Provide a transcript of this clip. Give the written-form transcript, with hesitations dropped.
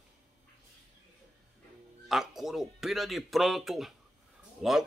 A curupira de pronto, logo.